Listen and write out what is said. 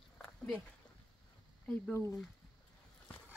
بیا. ای بو.